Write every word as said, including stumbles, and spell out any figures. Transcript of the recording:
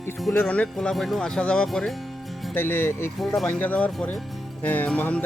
স্কুলের অনেক পোলাপাইনও আসা যাওয়া করে। তাইলে এই পোলটা ভাঙ্গা যাওয়ার পরে মোহাম্মদ।